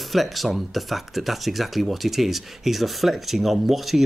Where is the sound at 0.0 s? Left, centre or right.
Centre.